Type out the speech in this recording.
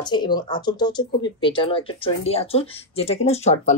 আছে এবং আঁচলটা হচ্ছে খুবই পেটানো একটা ট্রেন্ডি আঁচল, যেটা কিনা শর্ট পাল্লু।